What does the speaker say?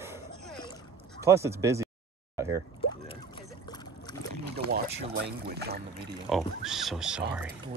Plus, it's busy out here. Yeah. You need to watch your language on the video. Oh, so sorry.